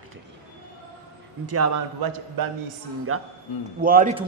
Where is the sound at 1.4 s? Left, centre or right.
Right.